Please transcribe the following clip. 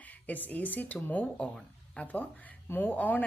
It's easy to move on. അപ്പോൾ move on.